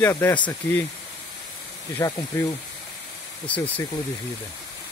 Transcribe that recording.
Dessa aqui, que já cumpriu o seu ciclo de vida.